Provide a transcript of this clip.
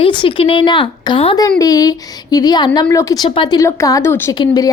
చికెనేనా? కాదండి, ఇది అన్నంలోకి చపాతీలో కాదు చికెన్ బిర్యానీ.